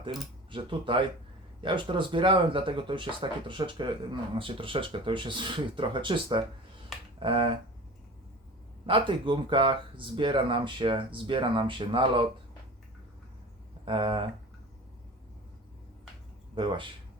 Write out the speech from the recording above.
Tym, że tutaj, ja już to rozbierałem, dlatego to już jest takie troszeczkę, no, znaczy troszeczkę, to już jest trochę czyste. Na tych gumkach zbiera nam się nalot. Byłaś.